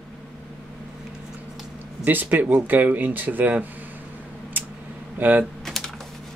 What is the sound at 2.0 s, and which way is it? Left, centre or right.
Speech, right.